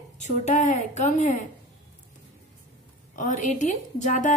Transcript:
छोटा है, कम है, और 18 ज्यादा।